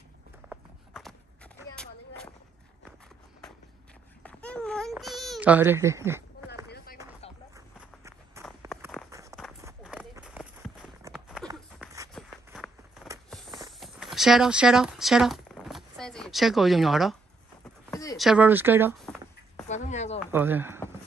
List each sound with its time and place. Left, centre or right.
0.5 s walk: centre
4.2 s baby cry: centre
8.4 s walk: centre
9.1 s run: centre
11.8 s a sound: centre
12.1 s a sound: centre
18.1 s speech: centre
19.7 s speech: left
20.2 s speech: centre